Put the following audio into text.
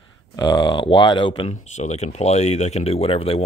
Wide open, so they can play, they can do whatever they want.